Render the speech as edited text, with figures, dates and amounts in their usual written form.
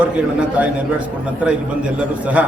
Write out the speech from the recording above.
ಕೋರಿಕೆಗಳನ್ನು ತಾಯಿ ನೆರವೇರಿಸ್ಕೊಂಡ ನಂತರ ಇಲ್ಲಿ ಬಂದು ಎಲ್ಲರೂ ಸಹ.